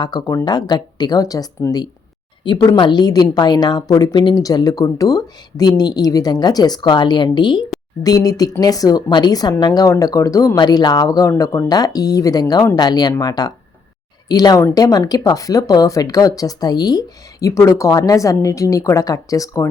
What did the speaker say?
తాకకుండా గట్టిగా వచ్చేస్తుంది. ఇప్పుడు మళ్ళీ దీనిపైన పొడిపిండిని జల్లుకుంటూ దీన్ని ఈ విధంగా చేసుకోవాలి అండి. దీని థిక్నెస్ మరీ సన్నంగా ఉండకూడదు, మరీ లావుగా ఉండకుండా ఈ విధంగా ఉండాలి అన్నమాట. ఇలా ఉంటే మనకి పఫ్లు పర్ఫెక్ట్గా వచ్చేస్తాయి. ఇప్పుడు కార్నర్స్ అన్నిటిని కూడా కట్ చేసుకోండి.